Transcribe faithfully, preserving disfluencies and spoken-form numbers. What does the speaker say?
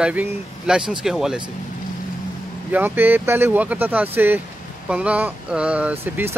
Driving licence के हवाले से। यहाँ पे पहले हुआ करता था, आज से पंद्रह से बीस।